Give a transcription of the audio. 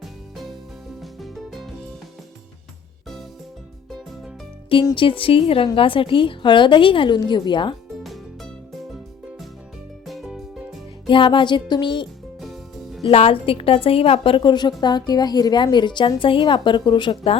किंचितशी रंगासाठी हळदही घालून घेऊया. ह्या भाजीत तुम्ही लाल तिखटाचाही वापर करू शकता किंवा हिरव्या मिरच्यांचाही वापर करू शकता.